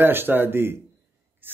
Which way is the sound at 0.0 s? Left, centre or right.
Right.